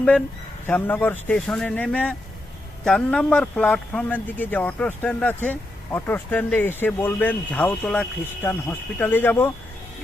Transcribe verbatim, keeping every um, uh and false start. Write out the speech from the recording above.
শ্যামনগর স্টেশনে নেমে চার নম্বর প্ল্যাটফর্মের দিকে যে অটো স্ট্যান্ড আছে, অটো স্ট্যান্ডে এসে বলবেন ঝাউতলা খ্রিস্টান হসপিটালে যাব।